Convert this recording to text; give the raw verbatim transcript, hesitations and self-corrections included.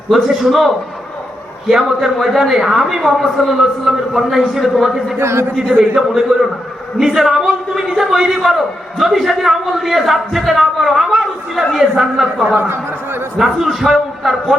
বলছে শোনো, কিয়ামতের ময়দানে আমি মুহাম্মদ সাল্লাল্লাহু আলাইহি সাল্লামের কন্যা হিসেবে তোমাকে যে কেউ মুক্তি দেবে এটা মনে করো না। নিজের আমল তুমি নিজে তৈরি করো, যদি সেদিন আমল দিয়ে যাত যেতে না পারো আমার উসিলা দিয়ে জান্নাত পাবা না। রাসূল স্বয়ং তার।